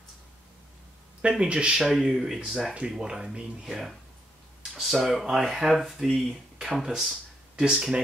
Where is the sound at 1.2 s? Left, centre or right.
Centre.